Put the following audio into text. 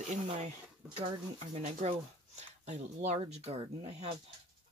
In my garden, I mean, I grow a large garden. I have